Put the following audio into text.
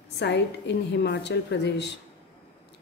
Site in Himachal Pradesh.